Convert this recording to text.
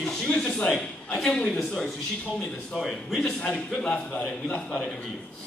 She was just like, I can't believe this story. So she told me this story. We just had a good laugh about it, and we laugh about it every year.